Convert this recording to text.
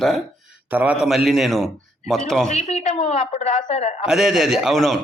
తర్వాత మళ్ళీ నేను మొత్తం శ్రీపీఠము అప్పుడు రాసారు. అదే అదే అదే అవునవును.